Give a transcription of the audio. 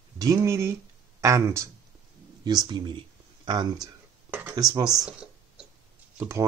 DIN MIDI and USB MIDI. And this was the point.